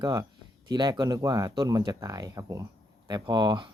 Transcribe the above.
ก็ทีแรกก็นึกว่าต้นมันจะตายครับผม แต่พอ